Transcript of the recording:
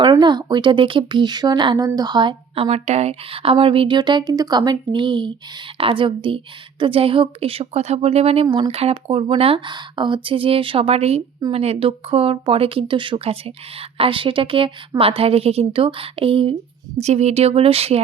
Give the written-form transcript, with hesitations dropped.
করো না, ওইটা দেখে ভীষণ আনন্দ হয়। আমার ভিডিওটায় কিন্তু কমেন্ট নেই আজ অবধি। তো যাই হোক, এসব কথা বলে মানে মন খারাপ করব না। হচ্ছে যে সবারই মানে দুঃখর পরে কিন্তু সুখ আছে, আর সেটাকে মাথায় রেখে কিন্তু এই যে ভিডিওগুলো শেয়ার।